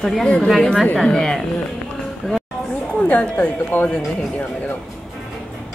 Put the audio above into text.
取りやすくなりましたね。煮込んであったりとかは全然平気なんだけど。